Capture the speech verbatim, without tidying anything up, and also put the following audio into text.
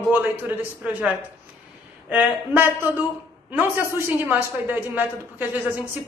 Boa leitura desse projeto. É, método, não se assustem demais com a ideia de método, porque às vezes a gente se